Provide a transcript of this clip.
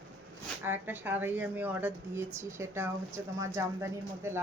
আর একটা শাড়ি আমি অর্ডার দিয়েছি, সেটা হচ্ছে তোমার জামদানির মধ্যে।